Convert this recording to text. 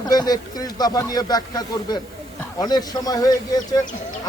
31 দফা নিয়ে ব্যাখ্যা করবেন। অনেক সময় হয়ে গিয়েছে।